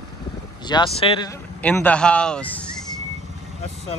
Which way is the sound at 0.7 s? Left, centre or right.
Centre.